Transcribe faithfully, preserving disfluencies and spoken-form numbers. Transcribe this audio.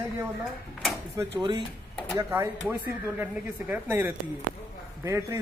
ये वाला, इसमें चोरी या कोई सी भी दुर्घटना की शिकायत नहीं रहती है। बैटरी।